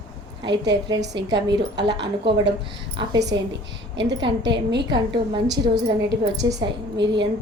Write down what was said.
అయితే ఫ్రెండ్స్, ఇంకా మీరు అలా అనుకోవడం ఆపేసేయండి. ఎందుకంటే మీకంటూ మంచి రోజులు అనేటివి వచ్చేసాయి. మీరు ఎంత